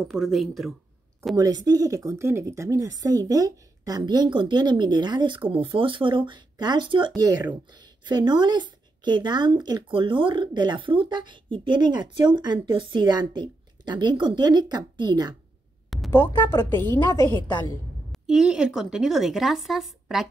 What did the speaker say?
Por dentro. Como les dije que contiene vitamina C y B, también contiene minerales como fósforo, calcio, hierro, fenoles que dan el color de la fruta y tienen acción antioxidante. También contiene pectina. Poca proteína vegetal. Y el contenido de grasas prácticamente.